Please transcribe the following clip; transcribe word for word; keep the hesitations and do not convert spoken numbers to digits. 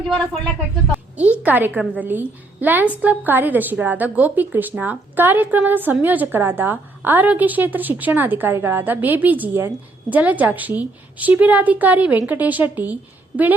ಜ್ವರ ಸೊಳ್ಳೆ ಕಚ್ಚುತ್ತ. ಈ ಕಾರ್ಯಕ್ರಮದಲ್ಲಿ ಲಯನ್ಸ್ ಕ್ಲಬ್ ಕಾರ್ಯದರ್ಶಿಗಳಾದ ಗೋಪಿಕೃಷ್ಣ, ಕಾರ್ಯಕ್ರಮದ ಸಂಯೋಜಕರಾದ ಆರೋಗ್ಯ ಕ್ಷೇತ್ರ ಶಿಕ್ಷಣಾಧಿಕಾರಿಗಳಾದ baby GN, Jalajakshi, ಶಿಬಿರಾಧಿಕಾರಿ Venkatesha T, ಬಿಳೆ.